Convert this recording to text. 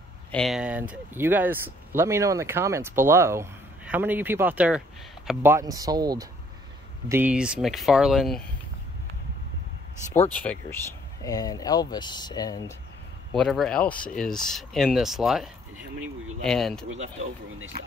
And you guys let me know in the comments below how many of you people out there have bought and sold these McFarlane sports figures and Elvis and whatever else is in this lot. And how many were left over when they stopped?